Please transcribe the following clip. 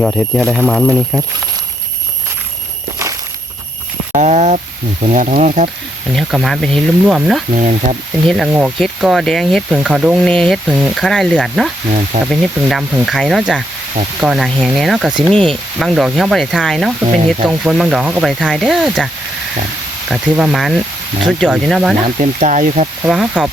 ยอดเห็ดที่เราได้ทำมันมานี้ครับ ครับนี่ผลงานของเราครับ อันนี้เขาก็มาเป็นเห็ดรวมๆเนาะ แมนครับ เป็นเห็ดละโงกเห็ดกอแดงเห็ดผึ่งเขาดงเนเห็ดผึ่งข้าวได้เลือดเนาะ แมนครับ ก็เป็นเห็ดผึ่งดำผึ่งไข่เนาะจ้ะ ครับ ก็หนาแห้งแน่เนาะก็สิมีบางดอกที่เขาบ่ได้ทายเนาะก็เป็นเห็ดตรงฝนบางดอกเขาก็บ่ได้ทายเด้อจ้ะ ครับ ก็ถือว่ามันสุดยอดอยู่นะบ่เนาะ น้ำเต็มตาอยู่ครับ เพราะว่าเขาเข้า